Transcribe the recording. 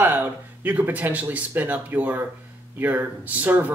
Cloud, you could potentially spin up your server.